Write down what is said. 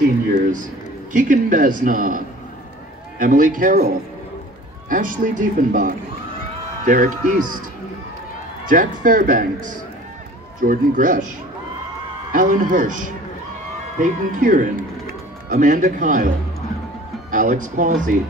Seniors, Keegan Besna, Emily Carroll, Ashley Diefenbach, Derek East, Jack Fairbanks, Jordan Gresh, Alan Hirsch, Peyton Kieran, Amanda Kyle, Alex Palsy.